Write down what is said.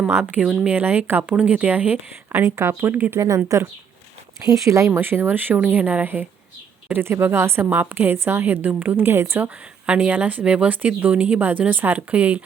माप घेऊन मी याला हे कापून घेते आहे आणि कापून घेतल्यानंतर हे शिलाई मशीनवर शिवून घेणार आहे. तर इथे बघा, असं माप घ्यायचं, हे दुमडून घ्यायचं आणि याला व्यवस्थित दोन्ही बाजूने सारखं येईल.